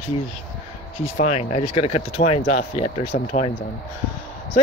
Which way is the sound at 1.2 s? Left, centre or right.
Left.